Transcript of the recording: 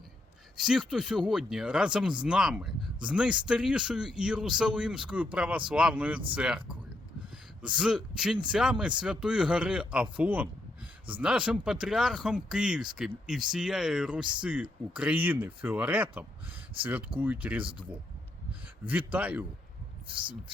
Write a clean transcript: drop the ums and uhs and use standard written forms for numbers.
Всі, хто сьогодні разом з нами, з найстарішою Єрусалимською православною церквою, з ченцями Святої Гори Афон, з нашим патріархом Київським і всієї Руси України Філаретом святкують Різдво. Вітаю.